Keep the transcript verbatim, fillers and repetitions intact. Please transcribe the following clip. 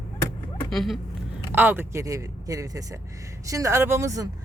Hı hı. Aldık geri, geri vitese. Şimdi arabamızın.